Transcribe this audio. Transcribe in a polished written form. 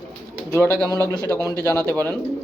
জোড়াটা কেমন লাগলো সেটা কমেন্টে জানাতে পারেন।